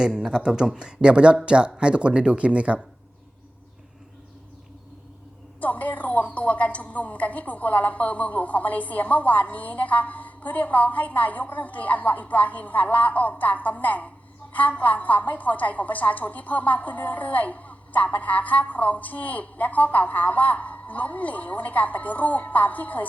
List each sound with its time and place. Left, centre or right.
0.2 s speech: centre
5.5 s a woman's voice: left